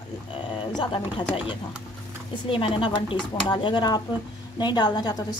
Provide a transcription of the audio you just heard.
ज़्यादा मीठा चाहिए था, इसलिए मैंने ना 1 टीस्पून डाली। अगर आप नहीं डालना चाहते तो।